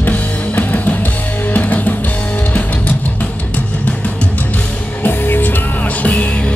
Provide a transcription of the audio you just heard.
Uvnitř vášní.